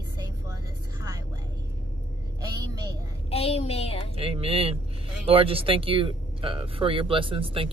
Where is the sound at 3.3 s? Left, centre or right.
Left.